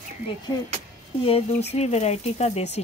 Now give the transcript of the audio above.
देखिए ये दूसरी वैरायटी का देसी।